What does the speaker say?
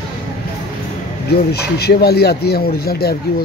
जो शीशे वाली आती है ओरिजिनल टाइप की, वो।